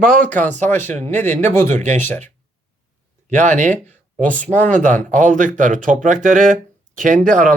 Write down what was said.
Balkan Savaşı'nın nedeni de budur gençler. Yani Osmanlı'dan aldıkları toprakları kendi aralarında